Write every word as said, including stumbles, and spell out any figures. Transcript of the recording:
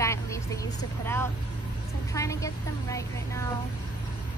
Giant leaves they used to put out. So I'm trying to get them right right now.